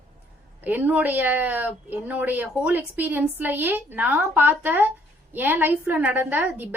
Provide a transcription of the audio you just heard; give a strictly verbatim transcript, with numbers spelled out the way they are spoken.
என்னுடைய என்னுடைய ஹோல் எக்ஸ்பீரியன்ஸ்லயே நான் பார்த்த, என் லைஃப்ல நடந்த தி.